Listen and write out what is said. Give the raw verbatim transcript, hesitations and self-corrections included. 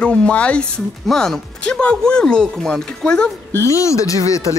Mais... Mano, que bagulho louco, mano. Que coisa linda de ver, tá ligado?